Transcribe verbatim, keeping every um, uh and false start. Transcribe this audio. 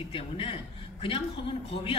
때문에 그냥 하면 겁이.